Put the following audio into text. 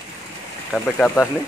Sampai ke atas nih.